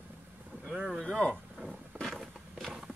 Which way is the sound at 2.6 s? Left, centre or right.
Centre.